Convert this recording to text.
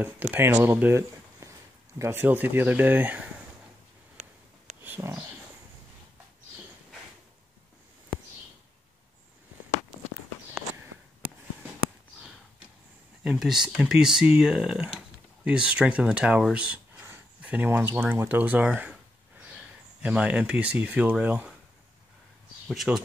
The paint a little bit. It got filthy the other day. So MPC, these strengthen the towers, if anyone's wondering what those are. And my MPC fuel rail, which goes